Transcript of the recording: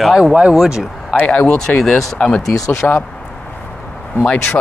Why would you? I will tell you this, I'm a diesel shop. My truck.